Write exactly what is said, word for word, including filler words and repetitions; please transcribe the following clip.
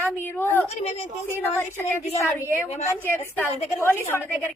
మీరు శీల పరీక్ష చేపిస్తారు, ఏముందని చేపిస్తారు పోలీసు వాళ్ళ దగ్గర.